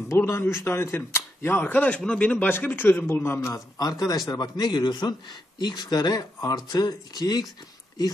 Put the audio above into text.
Buradan 3 tane terim. Ya arkadaş, buna benim başka bir çözüm bulmam lazım. Arkadaşlar bak ne görüyorsun? X kare artı 2x, x.